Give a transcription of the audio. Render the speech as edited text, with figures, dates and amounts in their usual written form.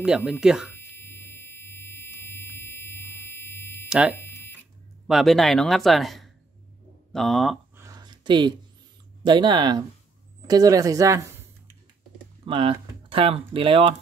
Điểm bên kia. Đấy. Và bên này nó ngắt ra này. Đó. Thì đấy là cái rơ le thời gian mà time delay on.